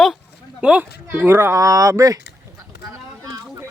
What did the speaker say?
Oh, grabe.